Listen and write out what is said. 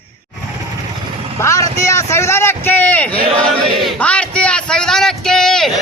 ಭಾರತೀಯ ಸಂವಿಧಾನಕ್ಕೆ, ಭಾರತೀಯ ಸಂವಿಧಾನಕ್ಕೆ.